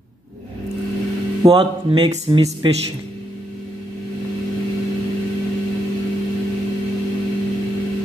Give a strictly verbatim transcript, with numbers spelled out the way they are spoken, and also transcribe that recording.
What makes me special?